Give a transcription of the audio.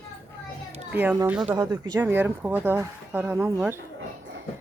Bir yandan da daha dökeceğim. Yarım kova daha tarhanam var.